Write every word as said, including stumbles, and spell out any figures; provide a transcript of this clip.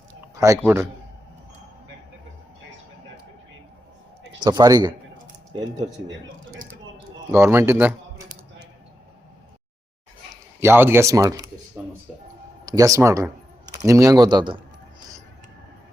ಹಾಕ್ಬಿಡ್ರಿ ಸಫಾರಿಗೆ. ಎಲ್ಲಿ ತೋರಿಸಿದೆ? ಗೌರ್ಮೆಂಟಿಂದ. ಯಾವ್ದು ಗೆಸ್ ಮಾಡ್ರಿ. ನಮಸ್ಕಾರ. ಗೆಸ್ ಮಾಡ್ರಿ, ನಿಮ್ಗೆ ಹೆಂಗೆ ಗೊತ್ತಾತ?